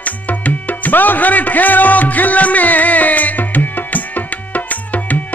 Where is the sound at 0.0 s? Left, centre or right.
Left.